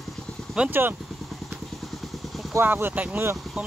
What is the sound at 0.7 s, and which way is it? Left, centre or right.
Speech, right.